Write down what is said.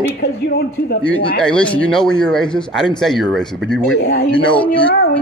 Because you don't do the black Hey, listen, you know when you're racist? I didn't say you were racist, but you know when you are.